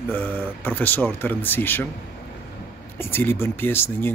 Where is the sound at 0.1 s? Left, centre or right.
Left.